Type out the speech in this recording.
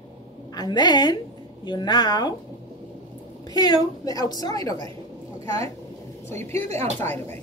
And then you now peel the outside of it, okay? So you peel the outside of it.